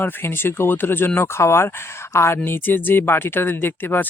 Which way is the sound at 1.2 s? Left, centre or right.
Left.